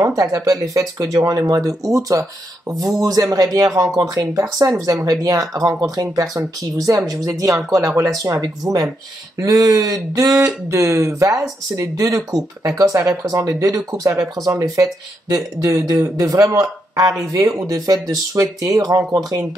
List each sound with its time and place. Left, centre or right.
0.0 s speech: right